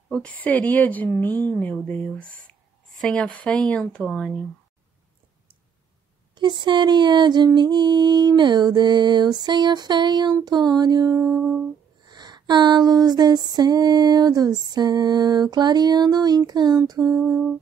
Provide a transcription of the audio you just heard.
O que seria de mim, meu Deus, sem a fé em Antônio? Que seria de mim, meu Deus, sem a fé em Antônio? A luz desceu do céu, clareando o encanto.